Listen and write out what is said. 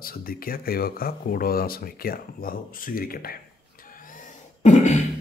ശ്രദ്ധിക്കുക, കൈവെക്കുക, കൂടെ ഓതാൻ ശ്രമിക്കുക. അള്ളാഹു സ്വീകരിക്കട്ടെ.